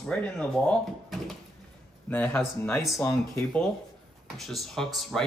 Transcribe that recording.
Right in the wall. And then it has a nice long cable, which just hooks right